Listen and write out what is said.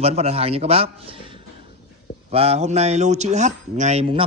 Vấn và đặt hàng nha các bác. Và hôm nay lô chữ H ngày mùng 5.